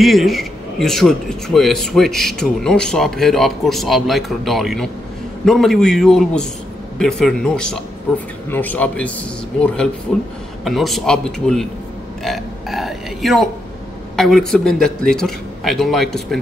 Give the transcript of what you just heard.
Here you should switch to north up, head up, course up, like radar, you know. Normally we always prefer north up. North up is more helpful, and north up it will, you know, I will explain that later. I don't like to spend